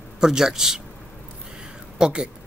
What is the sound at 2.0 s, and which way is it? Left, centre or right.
Speech, centre.